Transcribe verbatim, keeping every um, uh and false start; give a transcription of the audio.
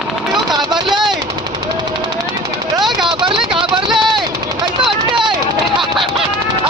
घाबरले, घाबरले, घाबरले. कसं वाटतंय?